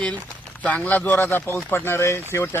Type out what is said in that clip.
चांगला जोराचा पाऊस पडणार आहे शेवटच्या.